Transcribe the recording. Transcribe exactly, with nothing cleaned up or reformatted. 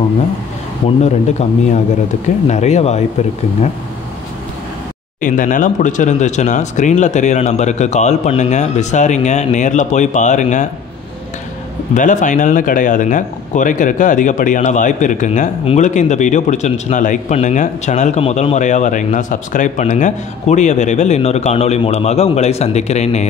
ஒன்று ரெண்டு கம்மியாகிறதுக்கு நிறைய வாய்ப்பு இருக்குங்க. இந்த நிலம் பிடிச்சிருந்துச்சுன்னா ஸ்க்ரீனில் தெரிகிற நம்பருக்கு கால் பண்ணுங்கள், விசாரிங்க, நேரில் போய் பாருங்கள். விலை ஃபைனல்னு கிடையாதுங்க, குறைக்கிறதுக்கு அதிகப்படியான வாய்ப்பு இருக்குங்க. உங்களுக்கு இந்த வீடியோ பிடிச்சிருந்துச்சுன்னா லைக் பண்ணுங்கள். சேனலுக்கு முதல் முறையாக வரீங்கன்னா சப்ஸ்கிரைப் பண்ணுங்கள். கூடிய விரைவில் இன்னொரு காணொளி மூலமாக உங்களை சந்திக்கிறேன்.